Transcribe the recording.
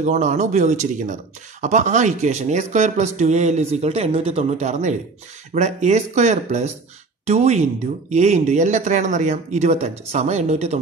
ത്രികോണമാണ് ഉപയോഗിച്ചിരിക്കുന്നത്. അപ്പോൾ ആ equation a square plus 2al is equal to 896 എന്ന് എഴുതി. ഇവിടെ a square plus 2 into a into l എത്രയാണെന്നറിയാം, 25 സമം 800.